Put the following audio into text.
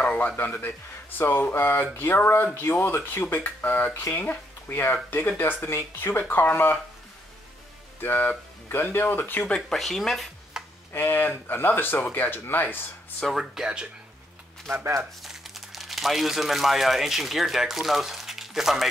A lot done today. So, Gira Gyul, the Cubic King. We have Dig a Destiny, Cubic Karma, Gundil, the Cubic Behemoth, and another Silver Gadget. Nice. Silver Gadget. Not bad. Might use him in my Ancient Gear deck. Who knows if I make